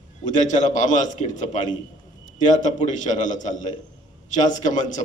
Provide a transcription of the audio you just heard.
उद्याच्याला भामा आसखेडचं पाणी ते आता पुणे शहराला चाललंय. चास कमानचं.